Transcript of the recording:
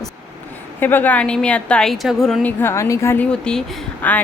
हे बघा, आणि मी आता आईच्या घरून निघाली होती. आणि.